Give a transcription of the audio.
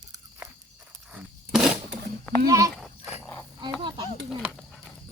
ไอ้พ่อตักให้กินหน่อย